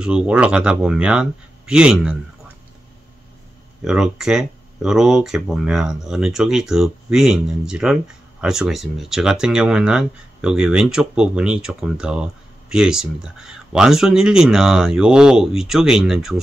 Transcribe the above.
쭉 올라가다 보면 비어있는 곳, 요렇게 보면 어느 쪽이 더 위에 있는지를 알 수가 있습니다. 저 같은 경우에는 여기 왼쪽 부분이 조금 더 비어 있습니다. 완순 1, 2는 요 위쪽에 있는